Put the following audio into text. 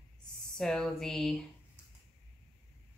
So the